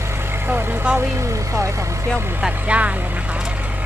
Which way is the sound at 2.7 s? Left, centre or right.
Right.